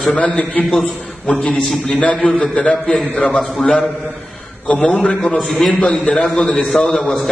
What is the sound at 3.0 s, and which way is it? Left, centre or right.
Speech, left.